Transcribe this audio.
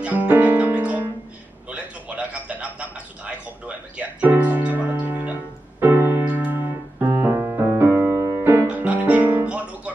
ยังนับไม่ครบหนูเล่นถูกหมดแล้วครับแต่นับอันสุดท้ายครบด้วยเมื่อกี้ที่เป็นสองจังหวะแล้วตัวหยุดอะ นับดีๆพอหนูกด